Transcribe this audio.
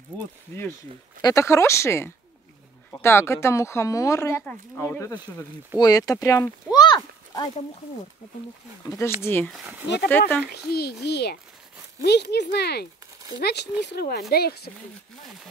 Вот свежие. Это хорошие? Походу, так, да. Это мухоморы. Ребята, а вот это что за гриб? Ой, это прям... О! А, это мухомор. Это мухомор. Подожди. Вот это плохие. Мы их не знаем. Значит, не срываем. Да, я их срываю.